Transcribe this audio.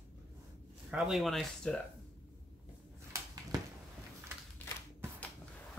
Probably when I stood up.